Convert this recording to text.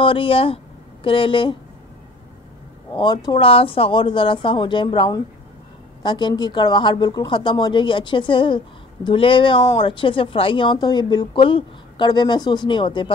हो रही है करेले, और थोड़ा सा और ज़रा सा हो जाए ब्राउन, ताकि इनकी कड़वाहट बिल्कुल ख़त्म हो जाएगी। अच्छे से धुले हुए हों और अच्छे से फ्राई हों तो ये बिल्कुल कड़वे महसूस नहीं होते।